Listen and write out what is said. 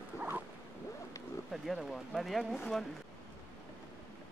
The other one, but the youngest one is.